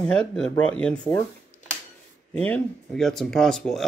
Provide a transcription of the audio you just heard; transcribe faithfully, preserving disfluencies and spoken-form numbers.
Head that I brought you in for. And we got some possible